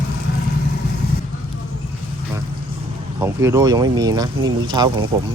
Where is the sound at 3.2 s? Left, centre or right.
Centre.